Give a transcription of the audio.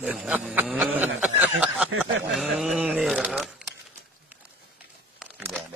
นี่แหละครับ